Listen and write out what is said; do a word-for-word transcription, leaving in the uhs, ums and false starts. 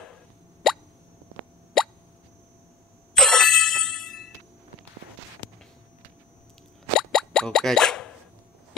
Ok.